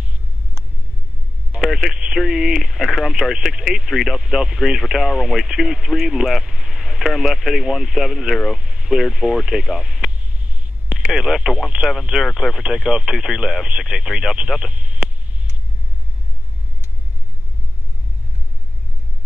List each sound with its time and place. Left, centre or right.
1.6 s speech: centre
10.4 s a sound: right
11.1 s speech: centre